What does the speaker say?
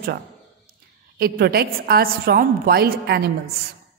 It protects us from wild animals.